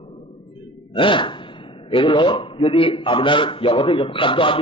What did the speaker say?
হ্যাঁ, এগুলো যদি আপনার জগতে যত খাদ্য আছে।